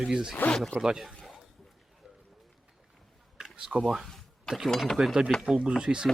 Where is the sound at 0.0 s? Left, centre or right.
Centre.